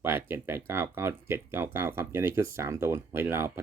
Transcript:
8789 9799 ครับจะในชุด 3 ตัวหวยลาว